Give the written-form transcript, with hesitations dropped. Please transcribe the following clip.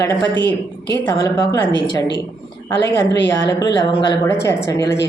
గణపతికి తమలపాకులు అందించండి. అలాగే అందులో యాలకులు, లవంగాలు కూడా చేర్చండి. ఇలా.